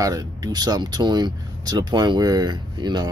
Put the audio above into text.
To do something to him to the point where, you know,